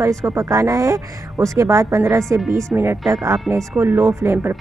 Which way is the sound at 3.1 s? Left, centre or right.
Right.